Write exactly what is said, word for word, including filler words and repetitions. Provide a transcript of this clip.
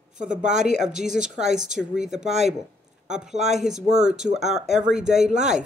For the body of Jesus Christ to read the Bible, apply his word to our everyday life.